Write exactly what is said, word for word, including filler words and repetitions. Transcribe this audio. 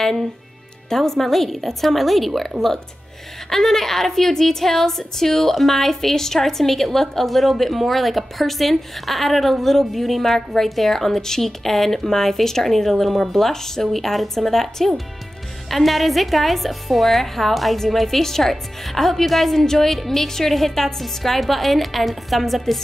And that was my lady. That's how my lady looked. And then I add a few details to my face chart to make it look a little bit more like a person. I added a little beauty mark right there on the cheek, and my face chart needed a little more blush, so we added some of that too. And that is it, guys, for how I do my face charts. I hope you guys enjoyed. Make sure to hit that subscribe button and thumbs up this